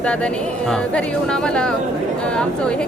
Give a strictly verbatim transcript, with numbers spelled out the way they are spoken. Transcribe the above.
दादाने अ, घरी येऊन आम्हाला अ, आमचं हे.